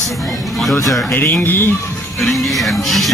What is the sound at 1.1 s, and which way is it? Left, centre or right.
Speech, left.